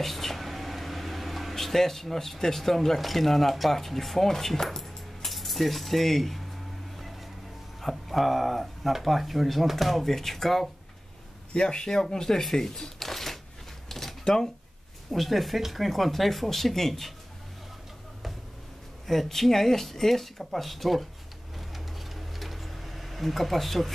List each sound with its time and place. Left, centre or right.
0.0 s speech: centre
7.8 s speech: centre
11.5 s speech: centre
13.8 s a sound: centre
14.2 s speech: centre
15.0 s speech: centre
19.0 s speech: centre
21.5 s a sound: centre